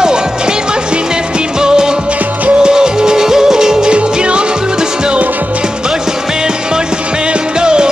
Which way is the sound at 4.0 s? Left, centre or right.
Right.